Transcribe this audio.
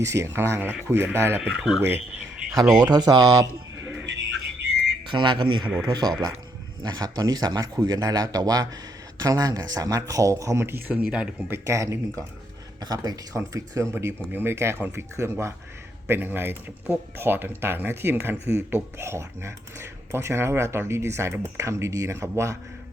เสียงข้างล่างแล้วคุยกันได้แล้วเป็น two way ฮัลโหลทดสอบ ข้างล่างก็มีฮัลโหลทดสอบละนะครับ ตอนนี้สามารถคุยกันได้แล้ว แต่ว่าข้างล่างอะสามารถ call เข้ามาที่เครื่องนี้ได้ เดี๋ยวผมไปแก้นิดนึงก่อนนะครับ ไปที่ config เครื่องพอดีผมยังไม่ได้แก้ config เครื่องว่าเป็นอย่างไร พวกพอร์ตต่างๆนะที่สำคัญคือตัวพอร์ตนะ เพราะฉะนั้นเวลาตอน redesign ระบบทำดีๆนะครับว่า